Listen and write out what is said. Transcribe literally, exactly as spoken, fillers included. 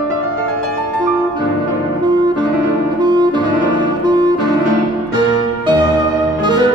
(no speech)